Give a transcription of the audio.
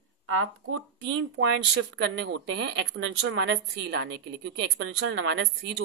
आपको 3 point shift करने होते हैं एक्सपोनेंशियल -3 लाने के लिए, क्योंकि एक्सपोनेंशियल -3 जो